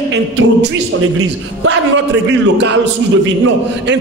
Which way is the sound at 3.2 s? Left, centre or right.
Right.